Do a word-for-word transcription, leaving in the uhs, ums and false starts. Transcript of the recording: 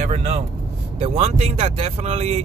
Never know. The one thing that definitely.